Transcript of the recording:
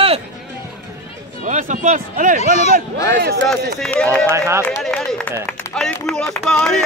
Ouais, ça passe. Allez, ouais, la balle. Ouais, c'est ça, c'est. ออกไปครับ Allez, allez, allez. โอเค Allez, Bouillon, lâche pas, allez.